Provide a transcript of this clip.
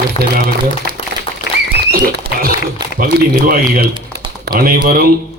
செயலாளர்கள், பகுதி நிர்வாகிகள் அனைவரும்.